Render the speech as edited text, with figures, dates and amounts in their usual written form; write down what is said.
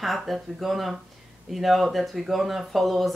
Path that we're gonna, you know, that we're gonna follow as